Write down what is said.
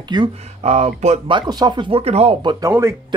You. But Microsoft is working hard. But the only